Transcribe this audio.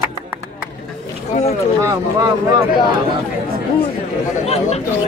Vamos, vamos, vamos.